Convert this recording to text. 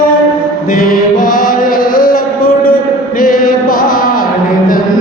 దేవా, ఎల్లప్పుడూ నే పాడెదన్.